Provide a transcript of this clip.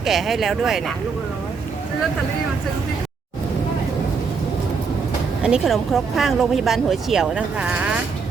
แก่ให้แล้วด้วยเนี่ย ซื้อลอตเตอรี่มาซื้อ อันนี้ขนมครกข้างโรงพยาบาลหัวเฉียวนะคะ